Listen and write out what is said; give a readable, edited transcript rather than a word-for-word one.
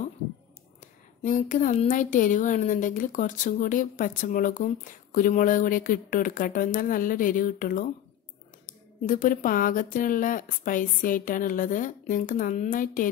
നിങ്ങൾക്ക് നന്നായിട്ട് എരിവ് വേണമെന്നുണ്ടെങ്കിൽ കുറച്ചും കൂടി പച്ചമുളകും കുരുമുളകും കൂടിയൊക്കെ ഇട്ട് കൊടുക്കാം കേട്ടോ, എന്നാൽ നല്ലൊരു എരിവ് കിട്ടുള്ളൂ. ഇതിപ്പോൾ ഒരു പാകത്തിനുള്ള സ്പൈസി ആയിട്ടാണുള്ളത്. നിങ്ങൾക്ക് നന്നായിട്ട്